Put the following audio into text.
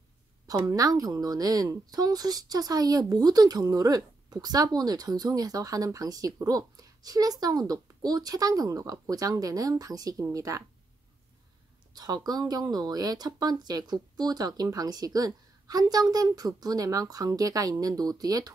법랑 경로는 송수신자 사이의 모든 경로를 복사본을 전송해서 하는 방식으로 신뢰성은 높고 최단 경로가 보장되는 방식입니다. 적응 경로의 첫 번째 국부적인 방식은 한정된 부분에만 관계가 있는 노드의